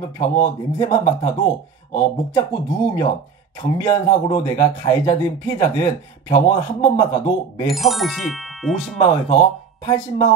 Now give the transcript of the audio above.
병원 냄새만 맡아도 목 잡고 누우면 경미한 사고로 내가 가해자든 피해자든 병원 한 번만 가도 매 사고 시 50만 원에서 80만.